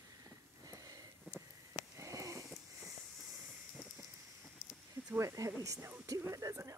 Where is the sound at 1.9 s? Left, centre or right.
Right.